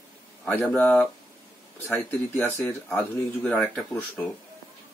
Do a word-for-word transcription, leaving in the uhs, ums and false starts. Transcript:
আজ আমরা সাহিত্যের ইতিহাসের আধুনিক যুগের আরেকটা প্রশ্ন।